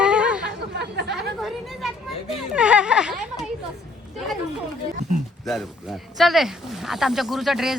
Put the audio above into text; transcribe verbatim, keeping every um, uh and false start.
चल रे, आता आमच्या गुरुचा ड्रेस.